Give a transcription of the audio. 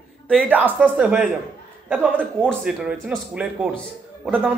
তো এটা আস্তে আস্তে হয়ে যাবে। দেখো, আমাদের কোর্স যেটা রয়েছে না, স্কুলের কোর্স, ওটাতে আমাদের।